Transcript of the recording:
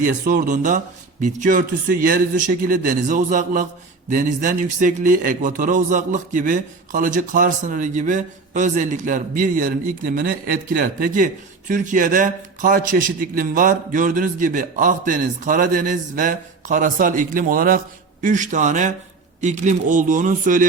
Diye sorduğunda bitki örtüsü, yeryüzü şekli, denize uzaklık, denizden yüksekliği, ekvatora uzaklık gibi, kalıcı kar sınırı gibi özellikler bir yerin iklimini etkiler. Peki Türkiye'de kaç çeşit iklim var? Gördüğünüz gibi Akdeniz, Karadeniz ve karasal iklim olarak 3 tane iklim olduğunu söyleyebiliriz.